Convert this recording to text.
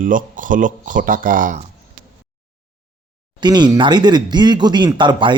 লক্ষ লক্ষ টাকা। তিনি নারীদের দীর্ঘদিন তার বাড়ি।